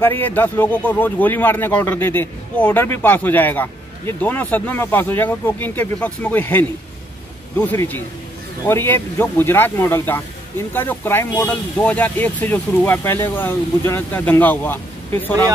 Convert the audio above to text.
अगर ये 10 लोगों को रोज गोली मारने का ऑर्डर दे दे, वो ऑर्डर भी पास हो जाएगा, ये दोनों सदनों में पास हो जाएगा, क्योंकि इनके विपक्ष में कोई है नहीं। दूसरी चीज़, और ये जो गुजरात मॉडल था, इनका जो क्राइम मॉडल 2001 से जो शुरू हुआ, पहले गुजरात का दंगा हुआ, फिर।